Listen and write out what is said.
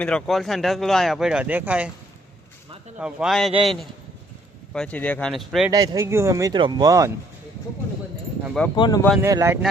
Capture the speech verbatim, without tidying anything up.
મિત્રો, કોલસાનો ઢગલો અહીંયા પડ્યો દેખાય. પાસે જઈને પછી દેખાય. સ્પ્રેડ થઈ ગયું છે મિત્રો બંધ, બપોરનું બંધ છે, લાઇટ.